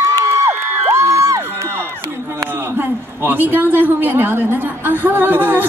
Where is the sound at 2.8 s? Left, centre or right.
Right.